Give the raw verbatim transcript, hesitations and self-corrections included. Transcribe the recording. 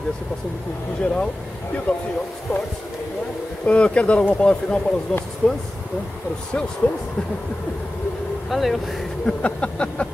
A situação do clube em geral e o W C J Sports. Né? Uh, quer dar alguma palavra final para os nossos fãs? Né? Para os seus fãs? Valeu!